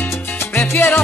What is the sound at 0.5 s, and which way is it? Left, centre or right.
Salsa music, left.